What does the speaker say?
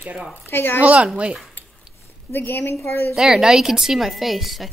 Get off. Hey guys. Hold on, wait. The gaming part of this video is There, now you can see about to be ended. my face.